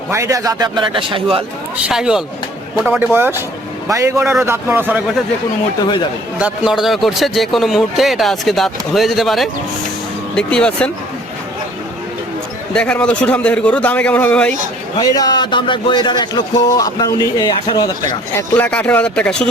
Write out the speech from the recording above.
ভাই, এটা যাতে আপনার একটা শাহিওয়াল। শাহিওয়াল। মোটামুটি বয়স? ভাই, এগোড়ারও দাঁত নড়াচড়া করছে, যে কোনো মুহূর্তে হয়ে যাবে। দাঁত নড়াচড়া করছে, যে কোনো মুহূর্তে এটা আজকে দাঁত হয়ে যেতে পারে। দেখতেই পাচ্ছেন, দেখার মতো সুঠাম দেহের গরু। দামে কেমন হবে ভাই? ভাই, এটা দাম রাখবো এটার 1 লক্ষ আপনার 18,000 টাকা। 1,18,000 টাকা। সুযোগ।